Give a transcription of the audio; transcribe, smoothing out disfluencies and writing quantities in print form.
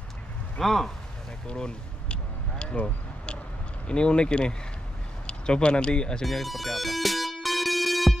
No. Naik turun. Loh. Ini unik ini. Coba nanti hasilnya seperti apa.